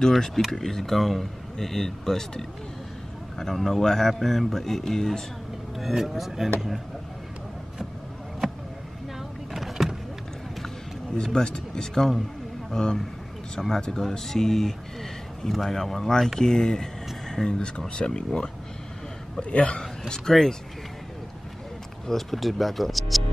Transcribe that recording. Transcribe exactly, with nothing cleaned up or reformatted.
Door speaker is gone. It is busted. I don't know what happened, but it is. The heck is in here? It's busted. It's gone. Um, so I'm gonna have to go to see anybody got one like it, and just gonna send me one. But yeah, that's crazy. So let's put this back up.